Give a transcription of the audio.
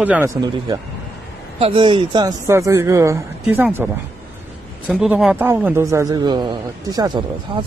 这样的成都地铁，它这一站是在这一个地上走的。成都的话，大部分都是在这个地下走的。它。